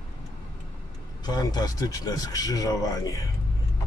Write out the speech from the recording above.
Fantastyczne skrzyżowanie.